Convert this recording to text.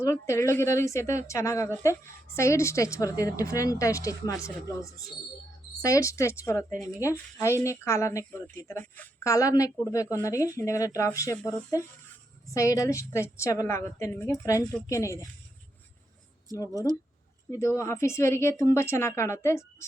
ತೆಳ್ಳಗಿರೋರಿಗೆ ಸಹಿತ ಚೆನ್ನಾಗಾಗುತ್ತೆ. Side stretch ಬರುತ್ತೆ. ಇದು ಡಿಫ್ರೆಂಟಾಗಿ ಸ್ಟಿಚ್ ಮಾಡಿಸಿರೋ blouses. Side stretch ಬರುತ್ತೆ ನಿಮಗೆ. High neck, collar neck ಬರುತ್ತೆ. ಈ ಥರ ಕಾಲರ್ ನೆಕ್ ಕೊಡಬೇಕು ಅನ್ನೋರಿಗೆ ಹಿಂದೆಗಡೆ ಡ್ರಾಪ್ ಶೇಪ್ ಬರುತ್ತೆ. ಸೈಡಲ್ಲಿ ಸ್ಟ್ರೆಚಬಲ್ ಆಗುತ್ತೆ ನಿಮಗೆ. ಫ್ರಂಟ್ ಹುಕ್ಕೇನೆ ಇದೆ, ನೋಡ್ಬೋದು. ಇದು ಆಫೀಸ್ ವೇರಿಗೆ ತುಂಬ ಚೆನ್ನಾಗಿ ಕಾಣುತ್ತೆ.